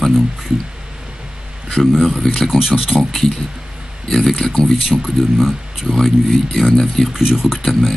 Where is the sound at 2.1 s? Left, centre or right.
Centre.